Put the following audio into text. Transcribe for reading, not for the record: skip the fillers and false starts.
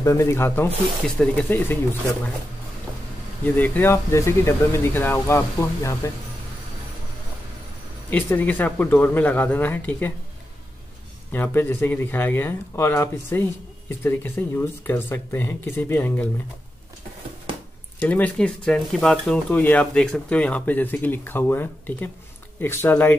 डब्बे में दिखाता हूँ कि किस तरीके से इसे यूज़ करना है। ये देख रहे हो आप, जैसे कि डब्बे में दिख रहा होगा आपको, यहाँ पे इस तरीके से आपको डोर में लगा देना है, ठीक है, यहाँ पे जैसे कि दिखाया गया है, और आप इससे इस तरीके से यूज़ कर सकते हैं किसी भी एंगल में। चलिए मैं इसकी स्ट्रेंथ की बात करूँ तो ये आप देख सकते हो यहाँ पे जैसे कि लिखा हुआ है, ठीक है, एक्स्ट्रा लाइट।